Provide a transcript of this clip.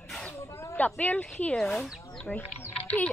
The beer here, right here.